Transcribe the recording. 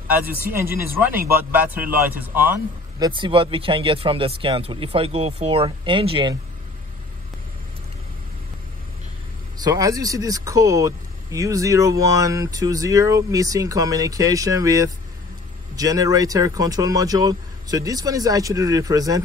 As you see, engine is running, but battery light is on. Let's see what we can get from the scan tool. If I go for engine, so as you see this code U0120, missing communication with generator control module. So this one is actually representing